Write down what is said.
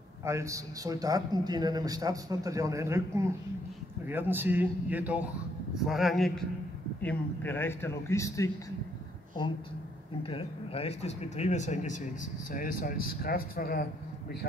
Als Soldaten, die in einem Stabsbataillon einrücken, werden sie jedoch vorrangig im Bereich der Logistik und im Bereich des Betriebes eingesetzt, sei es als Kraftfahrer, Mechaniker.